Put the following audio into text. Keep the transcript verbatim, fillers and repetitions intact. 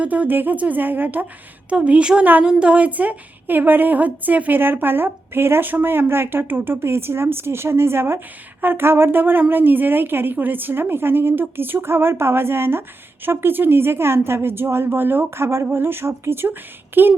তো দেখেছো জায়গাটা, তো ভীষণ আনন্দ হয়েছে। এবারে হচ্ছে ফেরার পালা। ফেরার সময় আমরা একটা টোটো পেয়েছিলাম স্টেশনে যাওয়ার, আর খাবার দাবার আমরা নিজেরাই ক্যারি করেছিলাম। এখানে কিন্তু কিছু খাবার পাওয়া যায় না, সব কিছু নিজেকে আনতে হবে, জল বলো খাবার বলো সব কিছু। কিন্তু।